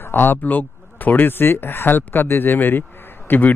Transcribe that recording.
आप लोग थोड़ी सी हेल्प कर दीजिए मेरी कि वीडियो।